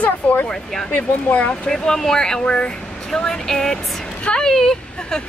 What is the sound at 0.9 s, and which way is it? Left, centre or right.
Speech, left.